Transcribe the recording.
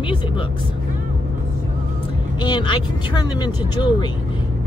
Music books. And I can turn them into jewelry.